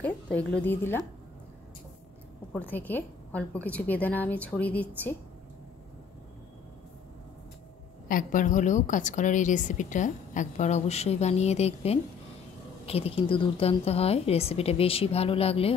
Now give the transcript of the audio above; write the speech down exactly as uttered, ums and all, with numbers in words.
তো এগুলো দিয়ে দিলাম। উপর থেকে অল্প কিছু বেদানা আমি ছড়িয়ে দিচ্ছি। একবার হলেও কাঁচকলার এই রেসিপিটা একবার অবশ্যই বানিয়ে দেখবেন, খেতে কিন্তু দুর্দান্ত হয়। রেসিপিটা বেশি ভালো লাগলে।